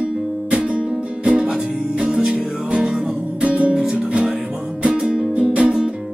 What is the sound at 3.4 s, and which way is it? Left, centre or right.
Music, right.